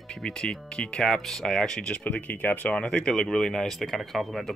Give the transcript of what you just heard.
PBT keycaps. I actually just put the keycaps on. I think they look really nice. They kind of complement the